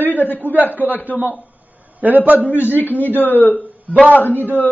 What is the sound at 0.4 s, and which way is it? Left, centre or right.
A man's voice, right.